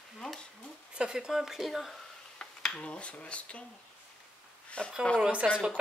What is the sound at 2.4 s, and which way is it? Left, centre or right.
Speech, left.